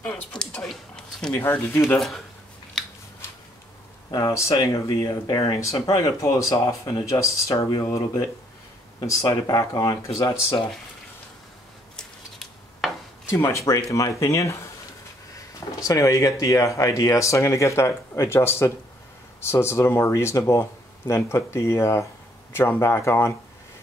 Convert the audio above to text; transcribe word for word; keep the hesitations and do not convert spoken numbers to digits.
Oh, it's pretty tight. It's gonna be hard to do the uh, setting of the uh, bearing. So I'm probably gonna pull this off and adjust the star wheel a little bit and slide it back on, because that's uh, too much break in my opinion. So anyway, you get the uh, idea. So I'm gonna get that adjusted so it's a little more reasonable, and then put the uh, drum back on.